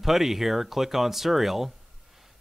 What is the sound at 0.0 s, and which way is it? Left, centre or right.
Speech, centre.